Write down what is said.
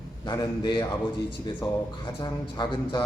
나는 내 아버지 집에서 가장 작은 자.